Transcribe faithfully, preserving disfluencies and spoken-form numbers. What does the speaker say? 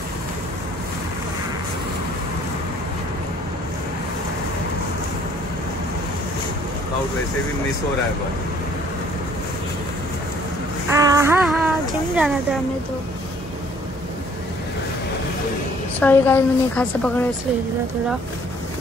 Workout वैसे भी miss हो रहा है बहुत। हाँ हाँ हाँ जिम जाना था हमें तो। सॉरी गाइस, मैंने एक हाथ से पकड़ा इसलिए हिल रहा थोड़ा।